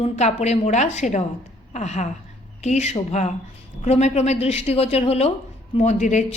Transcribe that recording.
কাপড়ে মোড়া সে রথ। আহা, কি শোভা! ক্রমে ক্রমে দৃষ্টিগোচর হলো মন্দিরের।